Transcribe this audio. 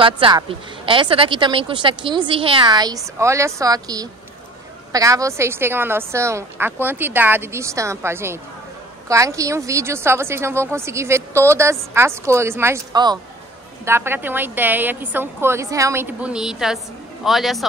WhatsApp. Essa daqui também custa R$ 15. Olha só aqui, pra vocês terem uma noção, a quantidade de estampa, gente. Claro que em um vídeo só vocês não vão conseguir ver todas as cores, mas, ó, dá pra ter uma ideia que são cores realmente bonitas. Olha só.